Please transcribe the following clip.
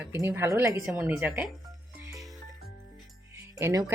পিন্ধি ভালো লাগিছে মোৰ নিজকে। এনেকুৱা।